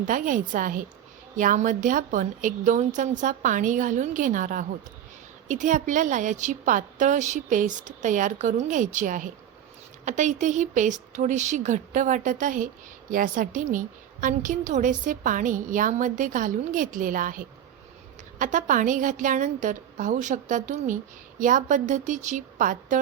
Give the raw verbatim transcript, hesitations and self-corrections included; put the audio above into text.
घ्यायचा आहे. यामध्ये आपण एक दोन चमचा पाणी घालून घेणार आहोत. इथे आपल्याला याची पातळ अशी पेस्ट तयार करून घ्यायची आहे. आता इथे ही पेस्ट थोडीशी घट्ट वाटत आहे, यासाठी मी आणखीन थोडेसे पाणी यामध्ये घालून घेतलेलं आहे. आता पाणी घातल्यानंतर पाहू शकता तुम्ही या पद्धतीची पातळ.